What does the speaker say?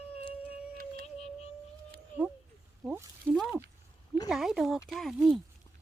โอ้ โอ้ พี่น้อง มีหลายดอกจ้า นี่